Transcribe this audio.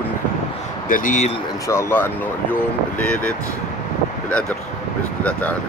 دليل إن شاء الله أنه اليوم ليلة القدر بإذن الله تعالى.